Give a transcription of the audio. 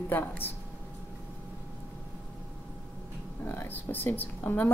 That. Right, it seems I'm